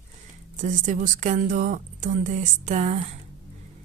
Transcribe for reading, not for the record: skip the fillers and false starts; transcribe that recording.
Entonces estoy buscando dónde está.